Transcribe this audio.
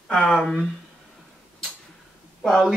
But I'll